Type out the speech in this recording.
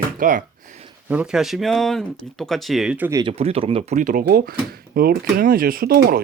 그러니까 이렇게 하시면 똑같이 이쪽에 이제 불이 들어옵니다. 불이 들어오고 이렇게는 이제 수동으로.